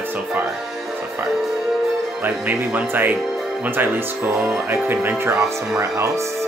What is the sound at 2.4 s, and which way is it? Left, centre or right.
Speech, right.